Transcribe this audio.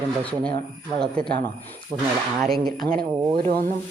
പശുവിനെ വളർത്തിയിട്ടാണോ? ഒന്നുമില്ല. ആരെങ്കിലും അങ്ങനെ ഓരോന്നും.